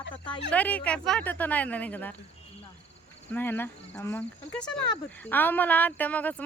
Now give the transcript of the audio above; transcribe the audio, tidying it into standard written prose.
तरी काय पहाटे तर नाही ना निघणार? नाही ना मग. कशाला? अहो, मला आत्या मगच.